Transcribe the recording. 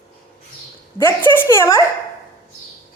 দেখছিস কি আবার?